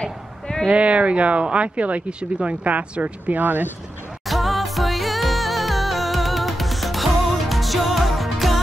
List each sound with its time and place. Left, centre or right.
0.0 s a sound: centre
0.7 s speech: right
4.3 s music: centre